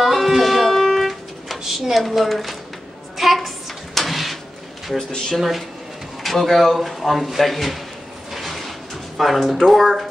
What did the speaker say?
Along the Schindler text. There's the Schindler logo that you find on the door.